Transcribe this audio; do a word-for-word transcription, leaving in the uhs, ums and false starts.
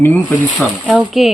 Minimum పది ఇస్తాను. Okay.